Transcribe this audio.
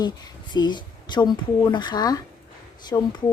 สีชมพูนะคะ ชมพู